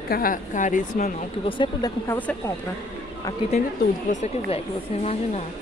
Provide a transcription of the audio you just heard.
Caríssima não. O que você puder comprar, você compra. Aqui tem de tudo que você quiser, que você imaginar.